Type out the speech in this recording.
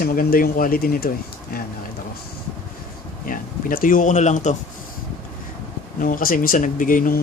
Maganda yung quality nito eh. Ayan, nakita ko. Ayan, pinatuyo ko na lang to. No, kasi minsan nagbigay nung